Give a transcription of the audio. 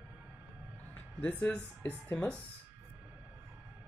This is isthmus.